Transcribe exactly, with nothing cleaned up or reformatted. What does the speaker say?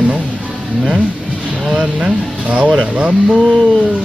No, nada, no va a dar nada. Ahora, vamos.